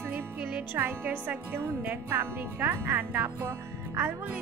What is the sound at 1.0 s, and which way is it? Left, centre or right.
A woman's voice, right.